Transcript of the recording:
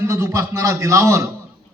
जोपासणारा Dilawar.